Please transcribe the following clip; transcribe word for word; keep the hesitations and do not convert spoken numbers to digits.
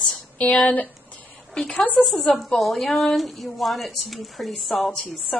And because this is a bouillon, you want it to be pretty salty. So